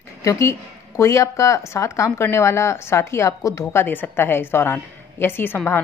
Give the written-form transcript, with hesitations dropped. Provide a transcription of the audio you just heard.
क्योंकि कोई आपका साथ काम करने वाला साथी आपको धोखा दे सकता है इस दौरान, ऐसी संभावना।